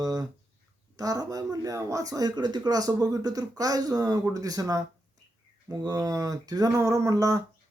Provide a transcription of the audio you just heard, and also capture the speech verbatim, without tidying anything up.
ताराबाई म्हणल्या, वाचवा इकडं तिकडं असं बघितलं तर कायच कुठं दिसेना. मग तिचा नवरा म्हणला.